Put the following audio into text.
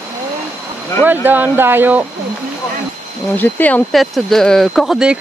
Well done, Dario. J'étais en tête de cordée.